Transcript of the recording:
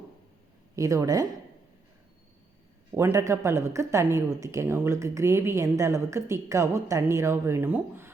இதோட 1.5 கப் அளவுக்கு தண்ணீர் ஊற்றிக்கங்க. உங்களுக்கு கிரேவி எந்த அளவுக்கு திக்காவோ தண்ணீராகவோ வேணுமோ.